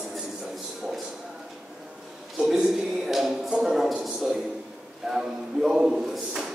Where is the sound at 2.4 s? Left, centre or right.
Centre.